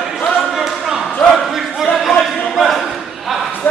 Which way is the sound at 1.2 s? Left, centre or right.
Centre.